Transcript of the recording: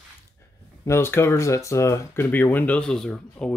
Now those covers, that's going to be your windows. Those are always